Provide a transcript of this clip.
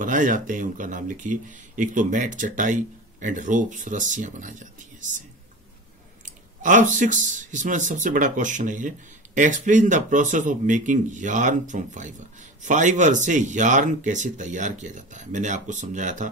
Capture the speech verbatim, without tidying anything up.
बनाए जाते हैं उनका नाम लिखिए। एक तो मैट, चटाई एंड रोप्स, रस्सियां बनाई जाती हैं इससे। अब सिक्स, इसमें सबसे बड़ा क्वेश्चन है ये, explain the process of making yarn from fibre. Fibre से यार्न कैसे तैयार किया जाता है, मैंने आपको समझाया था।